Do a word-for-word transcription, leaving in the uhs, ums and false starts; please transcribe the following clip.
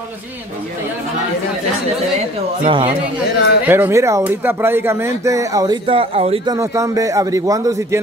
Algo así, entonces ya le mandan información. Ajá. Pero mira, ahorita prácticamente, ahorita, ahorita no están averiguando si tiene.